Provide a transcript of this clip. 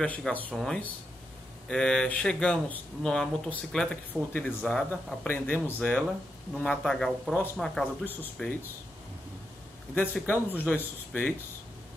Investigações, chegamos na motocicleta que foi utilizada, apreendemos ela no matagal próximo à casa dos suspeitos, identificamos os dois suspeitos.